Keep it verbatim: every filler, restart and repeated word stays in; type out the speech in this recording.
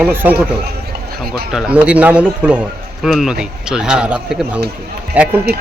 হলো শঙ্করটোলা। শঙ্করতলা। নদীর নাম হলো ফুলহর। ফুলন নদী চলছে। হ্যাঁ, রাত থেকে ভাঙন চলছে। এখন কি।